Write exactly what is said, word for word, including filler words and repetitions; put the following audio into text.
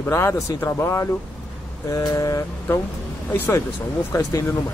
Quebrada, sem trabalho. É, então é isso aí, pessoal. Não vou ficar estendendo mais.